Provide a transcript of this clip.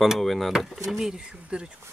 По новой надо. Примерь еще в дырочку.